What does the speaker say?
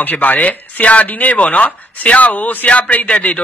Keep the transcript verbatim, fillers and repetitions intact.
ဖြစ်ပါတယ်ဆရာဒီနေ့ပေါ့နော်ဆရာကိုဆရာပရိသတ်တွေ။